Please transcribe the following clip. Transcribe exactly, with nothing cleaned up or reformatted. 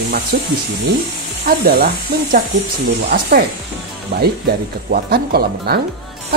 Dimaksud di sini adalah mencakup seluruh aspek, baik dari kekuatan kolam renang.